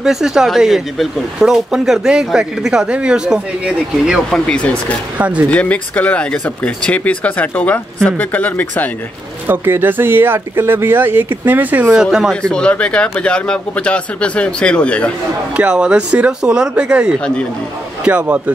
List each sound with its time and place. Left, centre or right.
0.0 s speech: centre
4.3 s speech: centre
5.1 s speech: centre
5.5 s speech: centre
9.5 s speech: right
11.9 s speech: centre
12.4 s speech: centre
15.5 s speech: centre